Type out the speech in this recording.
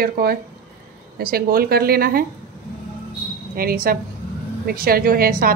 को ऐसे गोल कर लेना है, यानी सब मिक्सचर जो है साथ।